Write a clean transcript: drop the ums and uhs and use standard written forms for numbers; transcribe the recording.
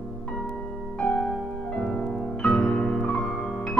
(no speech)